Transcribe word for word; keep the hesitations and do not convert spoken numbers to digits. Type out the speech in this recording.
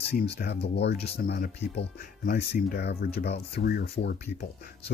Seems to have the largest amount of people, and I seem to average about three or four people. So.